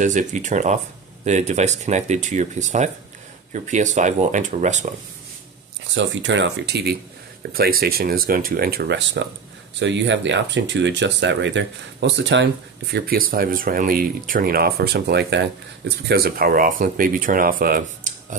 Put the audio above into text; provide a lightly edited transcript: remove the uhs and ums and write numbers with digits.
Says if you turn off the device connected to your PS5, your PS5 will enter rest mode. So if you turn off your TV, your PlayStation is going to enter rest mode. So you have the option to adjust that right there. Most of the time, if your PS5 is randomly turning off or something like that, it's because of power off. Like maybe turn off a